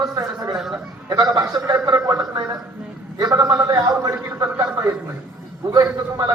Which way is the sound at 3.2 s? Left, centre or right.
Right.